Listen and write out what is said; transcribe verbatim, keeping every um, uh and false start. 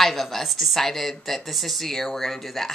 Five of us decided that this is the year we're gonna do that.